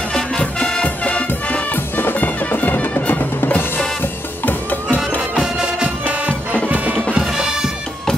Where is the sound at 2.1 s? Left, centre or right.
Left.